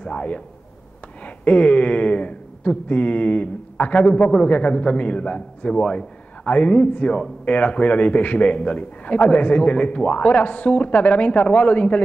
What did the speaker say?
E tutti... Accade un po' quello che è accaduto a Milva, se vuoi. All'inizio era quella dei pescivendoli, adesso è intellettuale. Ora assurta veramente al ruolo di intellettuale.